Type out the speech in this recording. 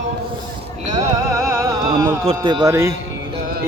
আমল করতে পারি।